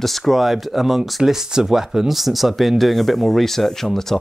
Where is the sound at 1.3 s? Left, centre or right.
Centre.